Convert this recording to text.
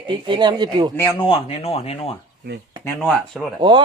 ปิดแน่ มันจะปิว แนวนัว แนวนัว แนวนัว นี่ แนวนัว ชูรสอะ โอ้